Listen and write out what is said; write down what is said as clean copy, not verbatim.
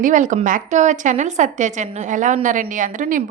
Welcome back to our channel Satya Channu. ఎలా ఉన్నారండి అందరూ? నేను